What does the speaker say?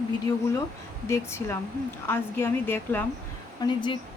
ভিডিওগুলো দেখছিলাম। আজকে আমি দেখলাম মানে যে।